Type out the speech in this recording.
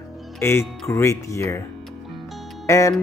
A great year. And